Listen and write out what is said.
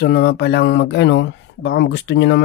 naman palang mag ano, baka gusto nyo naman.